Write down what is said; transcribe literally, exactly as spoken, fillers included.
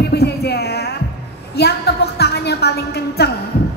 Berjejer. Yang tepuk tangannya paling kenceng.